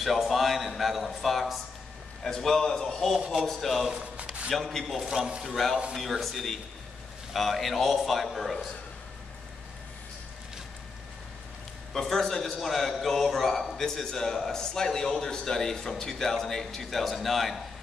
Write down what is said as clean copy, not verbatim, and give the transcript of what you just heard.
Michelle Fine and Madeline Fox, as well as a whole host of young people from throughout New York City in all five boroughs. But first I just want to go over, this is a slightly older study from 2008 and 2009.